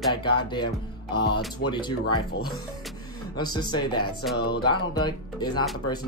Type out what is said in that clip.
That goddamn 22 rifle. Let's just say that. So Donald Duck is not the person.